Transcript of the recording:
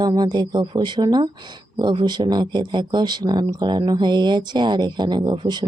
আমাদের গোপুসোনা, গোপুসোনাকে দেখো স্নান করানো হয়ে গেছে। আর এখানে গোপুসোনা।